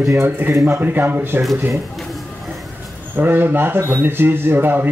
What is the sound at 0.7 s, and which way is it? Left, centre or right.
Speech, right.